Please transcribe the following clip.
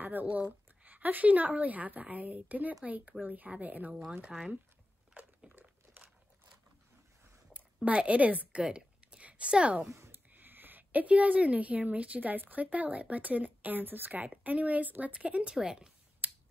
Have it, well, actually not really have it. I didn't like really have it in a long time. But it is good. So, if you guys are new here, make sure you guys click that like button and subscribe. Anyways, let's get into it.